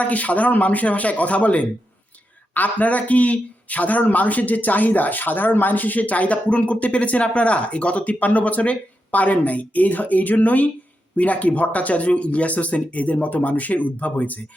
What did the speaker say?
কি সাধারণ মানুষের ভাষায় কথা বলেন? আপনারা কি সাধারণ মানুষের যে চাহিদা, সাধারণ মানুষের সে চাহিদা পূরণ করতে পেরেছেন আপনারা এই গত 53 বছরে? পারেন নাই। এই জন্যই পিনাকি ভট্টাচার্য, ইলিয়াস হোসেন এদের মতো মানুষের উদ্ভব হয়েছে।